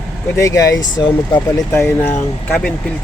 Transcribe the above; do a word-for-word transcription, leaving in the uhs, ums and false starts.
Good day guys, so magpapalit tayo ng cabin filter.